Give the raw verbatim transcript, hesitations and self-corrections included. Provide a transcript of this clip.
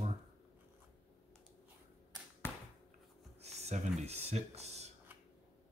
seventy-six.